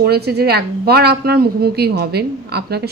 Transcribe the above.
করেছে যে একবার আপনার মুখোমুখি হবেন, আপনাকে।